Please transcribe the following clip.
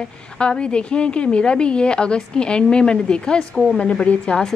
अब आप ये देखें कि मेरा भी ये अगस्त की एंड में मैंने देखा इसको, मैंने बड़ी एहतियात से।